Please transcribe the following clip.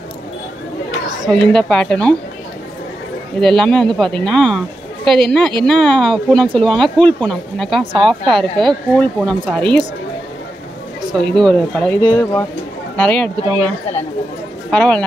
So இந்த பேட்டர்னும் இது எல்லாமே வந்து பார்த்திங்கன்னா அக்கா, இது என்ன பூனம் சொல்லுவாங்க? கூல் பூனம். எனக்கா சாஃப்டாக இருக்குது, கூல் பூனம் சாரீஸ். ஸோ இது ஒரு கலர். இது நிறைய எடுத்துட்டோங்க, பரவாயில்ல.